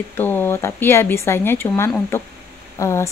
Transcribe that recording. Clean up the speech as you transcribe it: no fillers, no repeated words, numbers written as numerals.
Gitu. Tapi ya bisanya cuman untuk